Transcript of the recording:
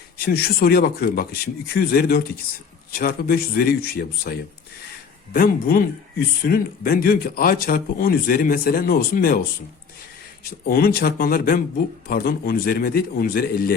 Şimdi şu soruya bakıyorum, bakın şimdi 2 üzeri 4x çarpı 5 üzeri 3 ya bu sayı. Ben bunun üssünün, ben diyorum ki a çarpı 10 üzeri mesela ne olsun, m olsun. İşte 10'un çarpanları ben bu, pardon 10 üzeri m değil 10 üzeri 50.